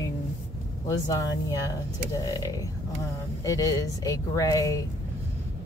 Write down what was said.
Lasagna today. It is a gray.